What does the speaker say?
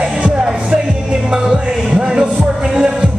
I'm staying in my lane, no swerving left.